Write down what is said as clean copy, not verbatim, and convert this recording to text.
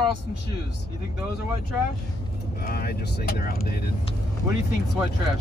Charleston shoes. You think those are white trash? I just think they're outdated. What do you think is white trash?